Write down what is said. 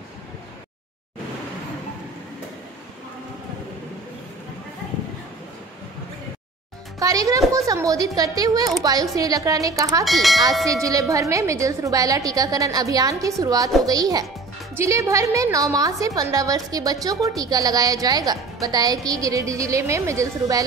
कार्यक्रम को संबोधित करते हुए उपायुक्त श्री लकड़ा ने कहा कि आज से जिले भर में मिजल्स रुबैला टीकाकरण अभियान की शुरुआत हो गई है। जिले भर में 9 माह से 15 वर्ष के बच्चों को टीका लगाया जाएगा। बताया कि गिरिडीह जिले में मिजल्स रुबैला।